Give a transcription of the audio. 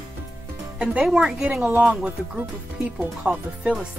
And they weren't getting along with a group of people called the Philistines.